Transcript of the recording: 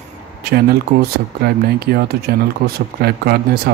Channel को subscribe नहीं किया तो चैनल को सब्सक्राइब कर दें।